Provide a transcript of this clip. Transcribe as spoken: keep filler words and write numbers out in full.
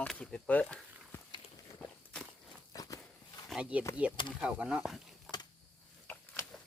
สิไปเปอะ อ่ะเหยียบเหยียบให้มันเข้ากันเนาะ